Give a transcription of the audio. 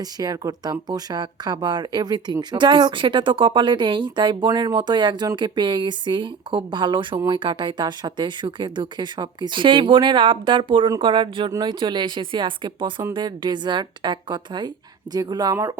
Share করতাম, পোশাক, খাবার, এভরিথিং। যাই হোক, সেটা তো কপালে নেই, তাই বোনের মতোই একজনকে পেয়ে গেছি। খুব ভালো সময় কাটাই তার সাথে, সুখে দুঃখে সবকিছু। সেই বোনের আবদার পূরণ করার জন্যই চলে এসেছি আজকে পছন্দের ডেজার্ট, এক কথায় যেগুলো আমার।